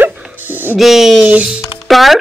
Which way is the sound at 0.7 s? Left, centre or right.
Centre.